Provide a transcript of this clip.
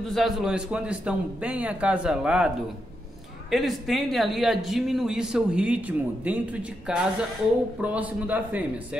Dos azulões, quando estão bem acasalados, eles tendem ali a diminuir seu ritmo dentro de casa ou próximo da fêmea, certo?